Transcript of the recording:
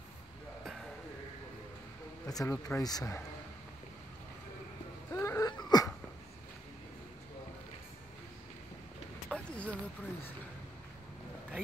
Wat is hulle pryse? Wat is hulle pryse?